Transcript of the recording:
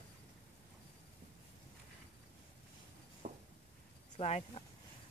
Slide.